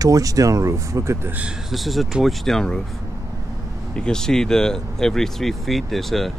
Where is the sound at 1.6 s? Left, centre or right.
Centre.